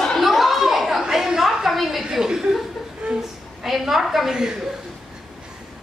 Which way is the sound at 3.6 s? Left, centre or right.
Centre.